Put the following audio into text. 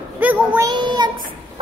Big wigs.